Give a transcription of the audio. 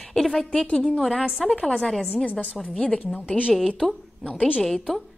Ele vai ter que ignorar, sabe aquelas areazinhas da sua vida que não tem jeito, não tem jeito.